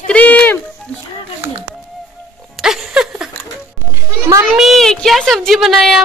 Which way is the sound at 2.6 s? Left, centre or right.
Centre.